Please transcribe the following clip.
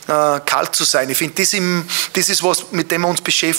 kalt zu sein. Ich finde, das ist was, mit dem wir uns beschäftigen.